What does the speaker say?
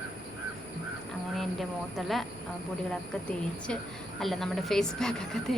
അങ്ങനെ എന്റെ മുഖത്തുള്ള പൊടികളൊക്കെ തേച്ച്, അല്ല നമ്മുടെ ഫേസ് പാക്കൊക്കെ.